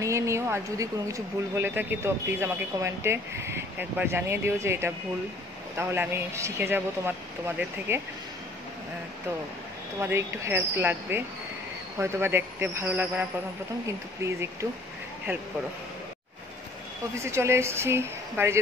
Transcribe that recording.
নিও। আর যদি কোনো কিছু ভুল বলে থাকি তো প্লিজ আমাকে কমেন্টে একবার জানিয়ে দিও যে এটা ভুল, তাহলে আমি শিখে যাব তোমাদের থেকে। তো তোমাদের একটু হেল্প লাগবে, হয়তো বা দেখতে ভালো লাগবে না প্রথম প্রথম, কিন্তু প্লিজ একটু হেল্প করো। অফিসে চলে এসেছি, বাড়ি।